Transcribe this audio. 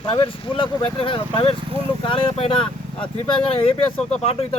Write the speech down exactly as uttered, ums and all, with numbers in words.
Private స్కూళ్లకు వ్యతిరేక private స్కూళ్ళు, కాలేజీల పైన తీవ్రంగా ఏపీఎస్తో పాటు ఇతర.